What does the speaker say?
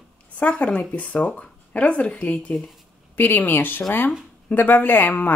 сахарный песок, разрыхлитель. Перемешиваем, добавляем